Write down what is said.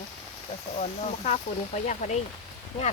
ก็สะออนเนาะ บ่ค่าฝนนี่เขาอยากเขาได้